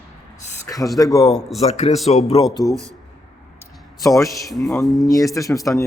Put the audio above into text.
Z każdego zakresu obrotów coś, no nie jesteśmy w stanie.